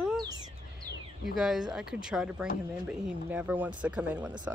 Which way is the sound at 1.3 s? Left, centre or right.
Centre.